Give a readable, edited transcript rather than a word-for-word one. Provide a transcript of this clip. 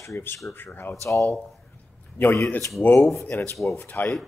Of Scripture, how it's all, you know, it's wove and it's wove tight.